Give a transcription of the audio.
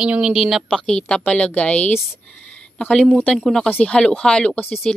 Inyong hindi napakita pala, guys. Nakalimutan ko na kasi halo-halo kasi sila.